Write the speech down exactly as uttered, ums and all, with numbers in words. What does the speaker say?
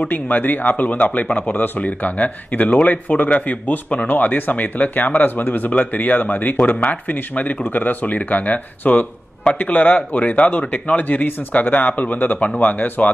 Coating மாதிரி apple வந்து apply பண்ண போறதா சொல்லியிருக்காங்க. இது லோ லைட் போட்டோகிராஃபியை பூஸ்ட் பண்ணணும், அதே சமயத்தில் கேமராஸ் வந்து விசிபிளா தெரியாத மாதிரி ஒரு மேட் ஃபினிஷ் மாதிரி கொடுக்கறதா சொல்லியிருக்காங்க. ஸோ பர்டிகுலரா ஒரு ஏதாவது ஒரு டெக்னாலஜி ரீசன்ஸ்க்காக தான் ஆப்பிள் வந்து அதை பண்ணுவாங்க. ஸோ.